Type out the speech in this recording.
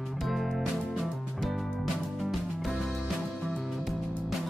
(no speech)